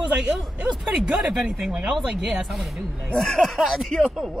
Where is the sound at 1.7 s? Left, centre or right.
Centre.